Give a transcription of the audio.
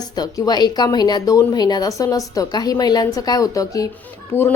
नसतं किंवा एका महिन्यात, 2 महिन्यात असं नसतं. काही महिलांचं काय होतं की पूर्ण